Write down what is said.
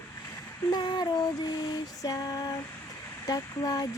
Народився, та кладі.